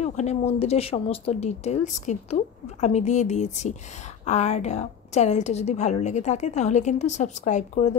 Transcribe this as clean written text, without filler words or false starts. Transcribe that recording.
ওখানে মন্দিরের সমস্ত ডিটেলস কিন্তু আমি দিয়ে দিয়েছি। আর চ্যানেলটা যদি ভালো লেগে থাকে তাহলে কিন্তু সাবস্ক্রাইব করে দেবে।